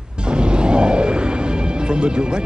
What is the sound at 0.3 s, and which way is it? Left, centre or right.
Music, right.